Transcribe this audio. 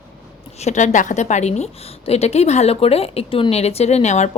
সেটা আর দেখাতে পারিনি। তো এটাকেই ভালো করে একটু নেড়েচেড়ে নেওয়ার পর।